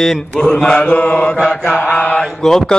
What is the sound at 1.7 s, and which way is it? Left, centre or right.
Mantra, left.